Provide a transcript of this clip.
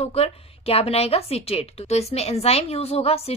होकर क्या बनाएगा? सिट्रेट। तो इसमें एंजाइम यूज होगा।